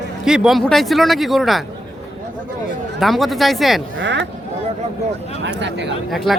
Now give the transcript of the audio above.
কি বম ফুটাইছিল নাকি গরুটা? দাম কত চাইছেন? 1 লাখ।